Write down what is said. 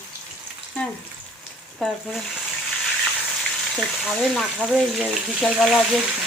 হ্যাঁ, তারপরে সে খাবে না খাবে, ইয়ে বিকালবেলা যে।